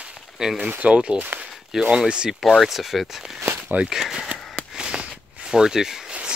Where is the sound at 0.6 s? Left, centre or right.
Right; by 2.4 s centre.